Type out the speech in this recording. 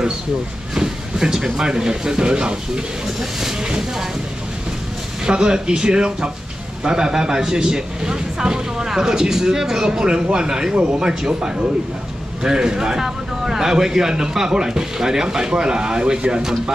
钱卖你们真的很好吃。大哥，继续用炒，拜拜拜拜，谢谢。都是差不多啦。大哥，其实这个不能换啦，因为我卖900而已啦。哎，来，差不多啦。来回去200块来，来200块来，回去200。